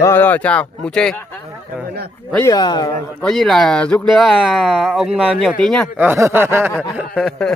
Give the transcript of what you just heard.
Rồi rồi, chào Mù Chê. Có gì là giúp đỡ ông nhiều tí nhá.